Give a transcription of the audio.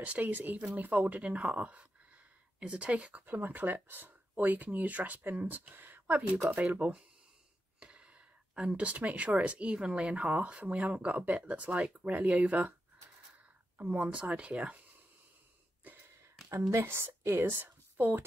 It stays evenly folded in half is I take a couple of my clips, or you can use dress pins, whatever you've got available, and just to make sure it's evenly in half and we haven't got a bit that's like really over on one side here. And this is 40.